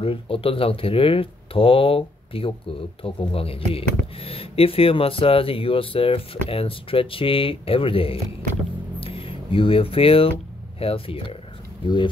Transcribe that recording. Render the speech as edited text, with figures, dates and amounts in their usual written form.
어떤 상태를? 더 비교급, 더 건강해진. If you massage yourself and stretch every day, you will feel healthier. You will